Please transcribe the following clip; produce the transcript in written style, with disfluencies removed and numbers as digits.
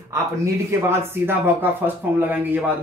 आप नीड के बाद सीधा वर्ब का फर्स्ट फॉर्म लगाएंगे, ये बात।